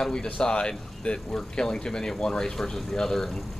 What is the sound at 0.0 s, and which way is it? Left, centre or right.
Speech, centre.